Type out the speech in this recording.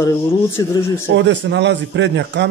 U ruci drži se. Ovde se nalazi prednja kamera.